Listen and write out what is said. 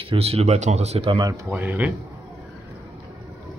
Qui fait aussi le battant, ça c'est pas mal pour aérer.